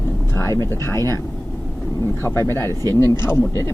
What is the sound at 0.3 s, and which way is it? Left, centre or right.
Speech, left.